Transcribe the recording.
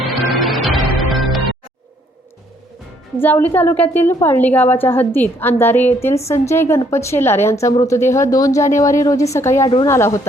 जावली तालुक्यातील फाळणी गावाच्या हद्दीत अंधारे येथील संजय गणपत शेलार यांचा मृतदेह 2 जानेवारी रोजी सकाळी आढळून आला होता.